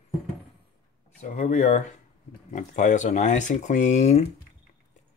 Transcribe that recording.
So here we are. My papayas are nice and clean.